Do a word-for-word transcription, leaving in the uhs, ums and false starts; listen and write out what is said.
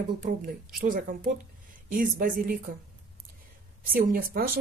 Был пробный. Что за компот из базилика? Все у меня спрашивают.